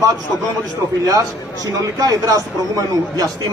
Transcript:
Στον κόμβο της Στροφιλιάς, συνολικά η δράση του προηγούμενου διαστήματος.